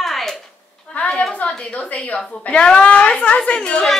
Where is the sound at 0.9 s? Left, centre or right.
Centre.